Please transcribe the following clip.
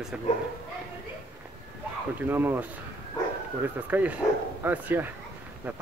Ese lugar. Continuamos por estas calles hacia la